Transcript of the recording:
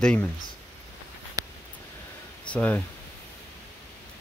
Demons. So.